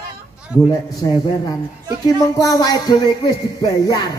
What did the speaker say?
Golek seweran. Iki mengko awake dhewe iki wis dibayar.